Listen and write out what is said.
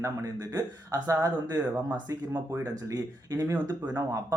என்ன பண்ணியிருந்துட்டு அசாது வந்து வாம்மா சீக்கிரமா போயிடு அஞ்சலி. இனிமே வந்து இப்போ உன் அப்பா.